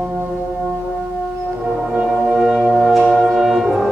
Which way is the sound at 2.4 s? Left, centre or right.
Centre.